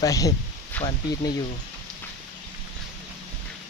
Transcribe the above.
ไป ควานปีดไม่อยู่